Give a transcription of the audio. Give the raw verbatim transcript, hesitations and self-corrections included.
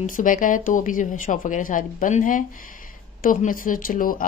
सुबह का है, तो अभी जो है शॉप वगैरह सारी बंद है। तो हमने सोचा चलो।